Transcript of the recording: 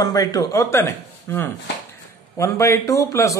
1 by 2, ಹೌದ್ ತಾನೆ? 1 by 2 plus.